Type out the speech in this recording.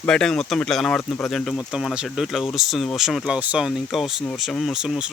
బయట మొత్తం ఇట్లా కనబడుతుంది. ప్రజెంట్ మొత్తం మన షెడ్ ఇట్లా ఉరుస్తుంది, వర్షం ఇట్లా వస్తూ ఉంది, ఇంకా వస్తుంది వర్షం, ముసురు ముసురు.